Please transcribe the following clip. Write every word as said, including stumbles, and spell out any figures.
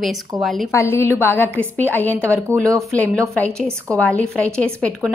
వేసుకోవాలి. పల్లీలు బాగా క్రిస్పీ అయ్యేంత వరకు లో ఫ్లేమ్లో ఫ్రై చేసుకోవాలి. ఫ్రై చేసి పెట్టుకున్న.